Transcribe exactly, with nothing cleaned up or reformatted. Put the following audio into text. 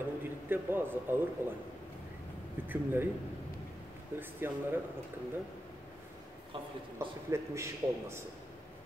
Yahudilikte bazı ağır olan hükümleri Hristiyanlara hakkında Hafifletilmesi. Hafifletmiş olması.